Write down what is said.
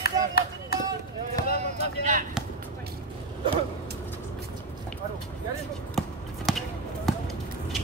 Aduh, biarin.